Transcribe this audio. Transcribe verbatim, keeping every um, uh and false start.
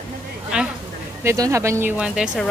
Ah, they don't have a new one. There's a